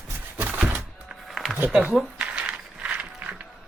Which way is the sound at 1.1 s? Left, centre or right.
Centre.